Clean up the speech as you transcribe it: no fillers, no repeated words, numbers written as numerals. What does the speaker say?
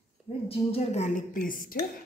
Ginger garlic paste.